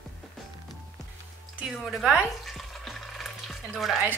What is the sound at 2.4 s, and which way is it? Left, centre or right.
Water, centre.